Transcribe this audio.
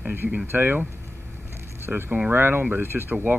As you can tell. So it's going right on, but it's just a walk.